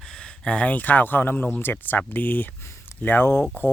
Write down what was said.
ให้ข้าวเข้าน้ำนมเสร็จสับดี แล้วโค